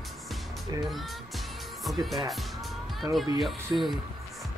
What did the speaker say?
And look at that. That'll be up soon.